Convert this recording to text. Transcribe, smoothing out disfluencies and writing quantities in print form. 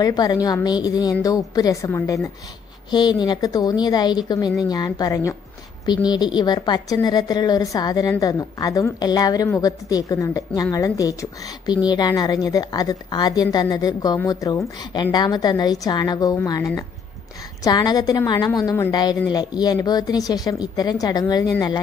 അവൾ പറഞ്ഞു, അമ്മേ, ഇതിനെന്തോ ഉപ്പ് രസമുണ്ടെന്ന്. ഹേയ്, നിനക്ക് തോന്നിയതായിരിക്കുമെന്ന് ഞാൻ പറഞ്ഞു. പിന്നീട് ഇവർ പച്ച നിറത്തിലുള്ള ഒരു സാധനം തന്നു. അതും എല്ലാവരും മുഖത്ത് തേക്കുന്നുണ്ട്. ഞങ്ങളും തേച്ചു. പിന്നീടാണ് അറിഞ്ഞത് അത് ആദ്യം തന്നത് ഗോമൂത്രവും രണ്ടാമത് തന്നത് ചാണകവുമാണെന്ന്. ചാണകത്തിന് മണമൊന്നും ഉണ്ടായിരുന്നില്ല. ഈ അനുഭവത്തിന് ശേഷം ഇത്തരം ചടങ്ങുകളിൽ നിന്നെല്ലാം.